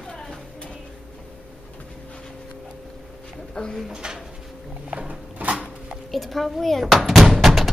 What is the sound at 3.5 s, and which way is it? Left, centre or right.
Speech, left.